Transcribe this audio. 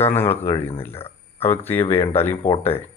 നിങ്ങൾക്ക് കഴിയുന്നില്ല. ആ വ്യക്തിയെ വേണ്ട, അല്ലെങ്കിൽ പോട്ടെ.